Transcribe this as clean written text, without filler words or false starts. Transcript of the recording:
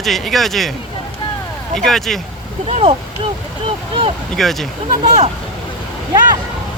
이겨야지. 이겨야지. 그대로 쭉, 쭉, 쭉. 이겨야지. 좀만 더. 야!